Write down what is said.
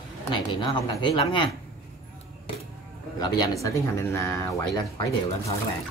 Cái này thì nó không cần thiết lắm ha. Rồi bây giờ mình sẽ tiến hành mình quậy lên, khuấy đều lên thôi các bạn.